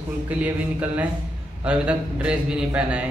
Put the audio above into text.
School के लिए भी निकलना है और अभी तक ड्रेस भी नहीं पहना है।